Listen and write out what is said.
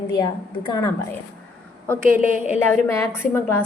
എന്ത് ചെയ്യുക, ഇത് കാണാൻ പറയുക. ഓക്കെ അല്ലേ? എല്ലാവരും മാക്സിമം ക്ലാസ്.